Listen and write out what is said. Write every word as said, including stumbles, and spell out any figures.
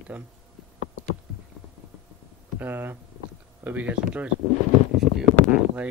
Done. Uh, hope you guys enjoyed. If you do, like.